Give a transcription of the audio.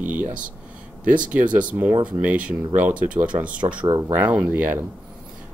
This gives us more information relative to electron structure around the atom.